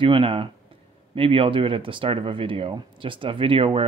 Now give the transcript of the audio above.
Maybe I'll do it at the start of a video. Just a video where